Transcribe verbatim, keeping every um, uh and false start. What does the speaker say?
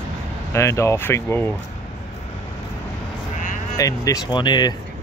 And I think we'll end this one here.